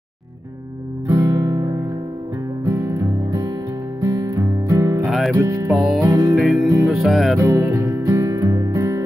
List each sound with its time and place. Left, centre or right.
1.0 s guitar: right
2.6 s music: right
5.7 s music: centre
5.9 s music: right
6.3 s music: centre
7.3 s music: right